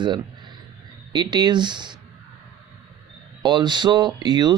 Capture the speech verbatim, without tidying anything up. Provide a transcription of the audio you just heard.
It is also used.